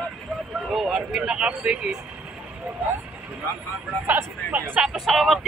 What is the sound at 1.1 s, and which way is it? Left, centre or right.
Speech, right.